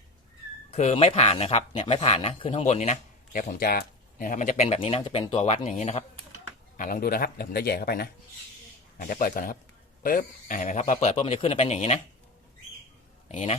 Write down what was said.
คือไม่ผ่านนะครับเนี่ยไม่ผ่านนะขึ้นข้างบนนี้นะเดี๋ยวผมจะเนี่ยครับมันจะเป็นแบบนี้นะจะเป็นตัววัดอย่างนี้นะครับ ลองดูนะครับเดี๋ยวผมจะแหย่เข้าไปนะ จะเปิดก่อนนะครับปึ๊บเห็นไหมครับพอเปิดปุ๊บมันจะขึ้นเป็นอย่างนี้นะ อย่างนี้นะ